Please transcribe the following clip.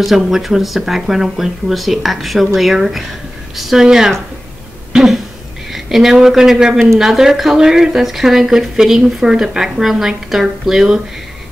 On which one's the background and which was the actual layer. So yeah. And then we're going to grab another color that's kind of good fitting for the background, like dark blue.